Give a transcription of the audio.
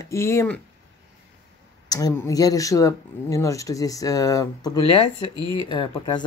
И я решила немножечко здесь погулять и показать.